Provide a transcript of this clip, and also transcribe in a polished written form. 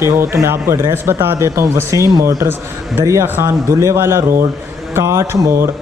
हो तो मैं आपको एड्रेस बता देता हूँ। वसीम मोटर्स, दरिया खान, दुल्लेवाला रोड, काठ मोड़,